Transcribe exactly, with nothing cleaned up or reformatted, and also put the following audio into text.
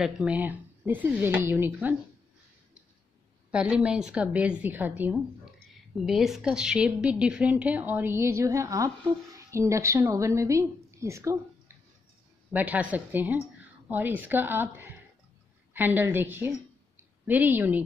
में है। This is very unique one. पहले मैं इसका बेस दिखाती हूँ। बेस का शेप भी डिफरेंट है और ये जो है आप इंडक्शन ओवन में भी इसको बैठा सकते हैं। और इसका आप हैंडल देखिए, वेरी यूनिक।